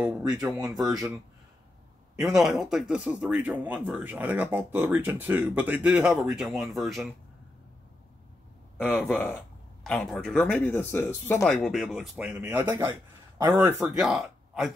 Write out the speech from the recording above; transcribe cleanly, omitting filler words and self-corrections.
Region 1 version. Even though I don't think this is the Region 1 version. I think I bought the Region 2, but they do have a Region 1 version of Alan Partridge. Or maybe this is. Somebody will be able to explain to me. I think I already forgot.